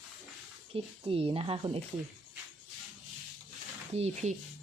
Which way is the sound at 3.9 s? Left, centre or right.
Right.